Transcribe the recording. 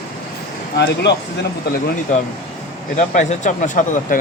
আর এগুলো অক্সিজেনের বোতল, এগুলো নিতে হবে। এটা প্রাইস হচ্ছে আপনার 7,000 টাকা।